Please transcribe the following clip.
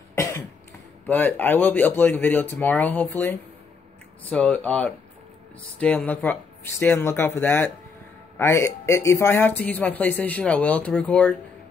But I will be uploading a video tomorrow, hopefully. So stay on lookout for that. If I have to use my PlayStation, I will to record.